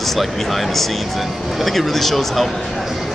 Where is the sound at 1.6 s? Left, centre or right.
Centre.